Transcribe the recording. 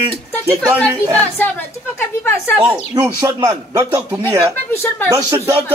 Tu fais qu'à vivre ensemble. Tu fais qu'à vivre ensemble. Oh, you short man, don't talk to me, eh? Maybe short man. Don't.